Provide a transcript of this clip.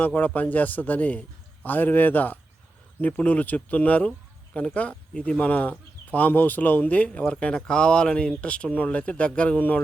కూడా పనిచేస్తుందని ఆయుర్వేద నిపుణులు చెప్తున్నారు. కనుక ఇది మన ఫామ్ హౌస్లో ఉంది. ఎవరికైనా కావాలని ఇంట్రెస్ట్ ఉన్నోళ్ళైతే దగ్గరగా ఉన్నోళ్ళు.